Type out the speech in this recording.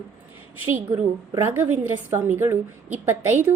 ಶ್ರೀ ಗುರು ರಾಘವೇಂದ್ರ ಸ್ವಾಮಿಗಳು 25.